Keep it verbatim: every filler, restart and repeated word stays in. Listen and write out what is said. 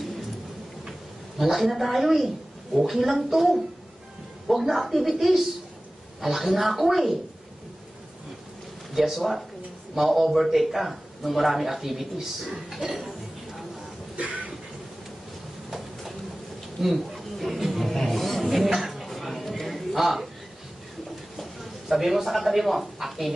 Malaki na tayo eh. Okay lang to. Huwag na activities. Malaki na ako eh. Guess what? Ma-overtake ka ng maraming activities. Hmm. Ah. Sabi mo sa katabi mo, activities.